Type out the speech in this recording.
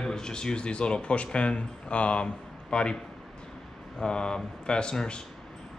Was just use these little push pin body fasteners.